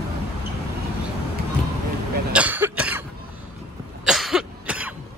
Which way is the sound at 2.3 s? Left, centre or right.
Centre.